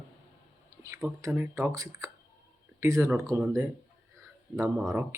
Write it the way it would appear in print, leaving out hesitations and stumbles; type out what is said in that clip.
ಇವಾಗ ತಾನೇ toxic teaser ನೋಡ್ಕೊಂಬಂದೆ. ನಮ್ಮ ರಾಕಿ.